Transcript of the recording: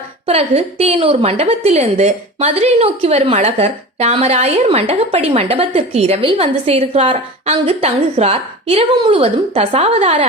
பிறகு தேனூர் மண்டபத்திலிருந்து மதுரை நோக்கி வரும் அழகர் ராமராயர் மண்டகப்படி மண்டபத்திற்கு இரவில் வந்து சேர்கிறார். அங்கு தங்குகிறார். இரவு முழுவதும் தசாவதார